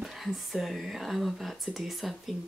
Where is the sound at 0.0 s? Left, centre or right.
Centre.